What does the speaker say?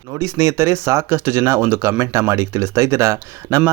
ನೋಡಿ ಸ್ನೇಹಿತರೆ, ಸಾಕಷ್ಟು ಜನ ಒಂದು ಕಮೆಂಟ್ನ ಮಾಡಿ ತಿಳಿಸ್ತಾ ಇದ್ದೀರಾ, ನಮ್ಮ.